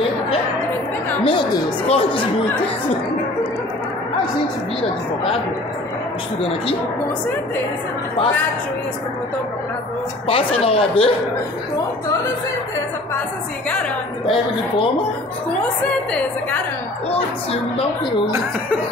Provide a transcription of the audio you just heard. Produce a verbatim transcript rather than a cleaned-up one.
Direito penal. Meu Deus, corre muito. A gente vira advogado estudando aqui? Com certeza. Advogado, juiz, promotor, procurador. Passa na O A B? Com toda certeza, passa sim, garanto. Pega o diploma? Com certeza, garanto. Ô tio, me dá um pirulito.